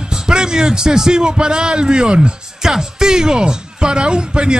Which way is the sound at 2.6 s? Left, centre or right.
Centre.